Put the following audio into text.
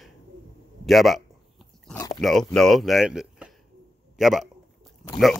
Gab out. No, no, that ain't. Gab out. No.